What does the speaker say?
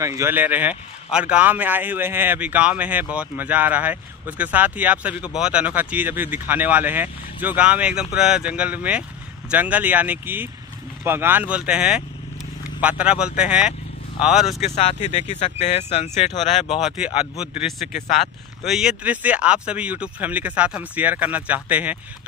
Enjoy ले रहे हैं और गांव में आए हुए हैं। अभी गांव में है, बहुत मज़ा आ रहा है। उसके साथ ही आप सभी को बहुत अनोखा चीज़ अभी दिखाने वाले हैं, जो गांव में एकदम पूरा जंगल में, जंगल यानी कि बगान बोलते हैं, पतरा बोलते हैं। और उसके साथ ही देख ही सकते हैं सनसेट हो रहा है बहुत ही अद्भुत दृश्य के साथ। तो ये दृश्य आप सभी यूट्यूब फैमिली के साथ हम शेयर करना चाहते हैं। तो।